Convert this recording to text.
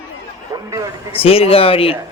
Sirkazhi.